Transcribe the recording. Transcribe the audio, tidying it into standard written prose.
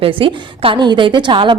చెప్పేసి. కానీ ఇదైతే చాలా